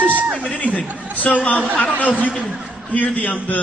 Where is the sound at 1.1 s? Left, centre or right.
Left.